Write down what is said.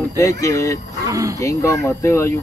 Teb ces cev nkaus mas twg los yus.